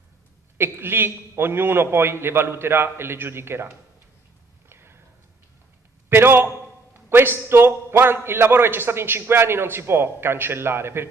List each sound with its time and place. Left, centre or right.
0.6 s a man's voice: right
4.6 s a sound: right
6.0 s a man's voice: right